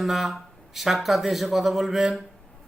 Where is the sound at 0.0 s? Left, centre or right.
Centre.